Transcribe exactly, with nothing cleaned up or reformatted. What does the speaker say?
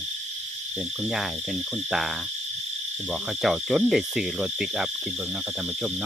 เป็นคุณยายเป็นคุณตา ที่บอกเขาเจ้าจนได้ซื้อรถปิกอัพคิดเบิ่งเนาะครับท่านผู้ชมเนาะ